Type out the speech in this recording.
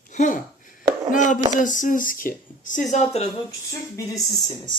Ha, ne yapacaksınız ki? Siz alt tarafı küçük birisisiniz.